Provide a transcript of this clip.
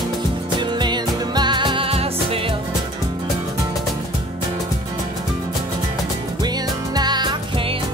To lend myself when I can't.